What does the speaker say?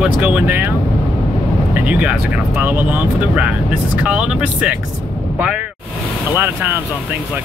What's going down, and you guys are gonna follow along for the ride. This is call number 6. Bye. A lot of times on things like